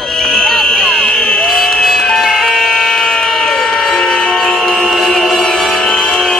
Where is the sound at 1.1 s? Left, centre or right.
Centre.